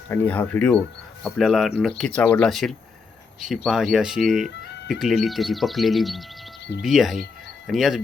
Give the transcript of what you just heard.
आणि हा व्हिडिओ आपल्याला नक्कीच आवडला असेल. ही पहा, ही अशी पिकलेली, त्याची पकलेली बी आहे आणि याच.